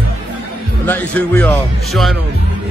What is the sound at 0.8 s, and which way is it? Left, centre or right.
Speech, centre.